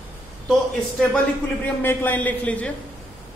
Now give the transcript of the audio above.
तो stable equilibrium में एक लाइन लिख लीजिए।